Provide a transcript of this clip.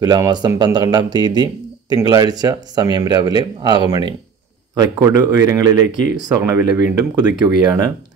തുലാമാസം 12-ാം തീയതി തിങ്കളാഴ്ച, സമയം രാവിലെ 6 മണി. റെക്കോർഡ് ഉയരങ്ങളിലേക്ക് സ്വർണ്ണവില വീണ്ടും കുതിക്കുകയാണ്.